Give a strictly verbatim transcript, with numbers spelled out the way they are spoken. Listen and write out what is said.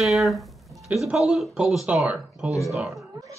Is it Polar? Polar Star. Polar Yeah. Star.